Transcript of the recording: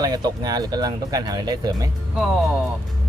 ำลังจะตกงานหรือกำลังต้องการหารายได้เสริมไหม ก็